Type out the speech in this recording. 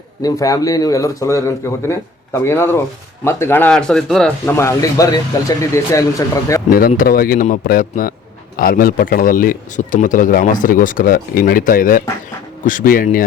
ನಿಮ್ಮ ಫ್ಯಾಮ್ಲಿ ನೀವು ಎಲ್ಲರೂ ಚಲೋ ಇರ್ರಿ ಅಂತ ಕೇಳ್ಕೊತೀನಿ. ತಮಗೇನಾದರೂ ಮತ್ತೆ ಗಾಣ ಆಡ್ಸೋದಿತ್ತಂದ್ರೆ ನಮ್ಮ ಅಂಗಡಿಗೆ ಬರ್ರಿ, ಕಲ್ಶಕ್ತಿ ದೇಶಿ ಆಯಿಲ್ ಸೆಂಟರ್ ಅಂತ ಹೇಳಿ. ನಿರಂತರವಾಗಿ ನಮ್ಮ ಪ್ರಯತ್ನ ಆಲ್ಮೇಲ್ ಪಟ್ಟಣದಲ್ಲಿ ಸುತ್ತಮುತ್ತಲ ಗ್ರಾಮಸ್ಥರಿಗೋಸ್ಕರ ಈ ನಡೀತಾ ಇದೆ. ಕುಶ್ಬಿ ಎಣ್ಣೆ.